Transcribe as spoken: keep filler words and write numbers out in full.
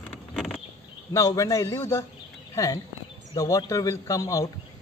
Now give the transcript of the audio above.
Now when I leave the hand, the water will come out.